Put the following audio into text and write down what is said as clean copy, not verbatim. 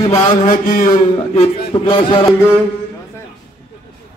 मांग है कि शुक्ला सर आएंगे।